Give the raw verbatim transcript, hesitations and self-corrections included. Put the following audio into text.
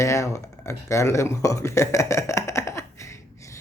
แล้ว อาการเริ่มออกแล้ว